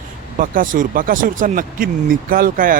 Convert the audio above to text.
बकासूरचा नक्की निकाल काय?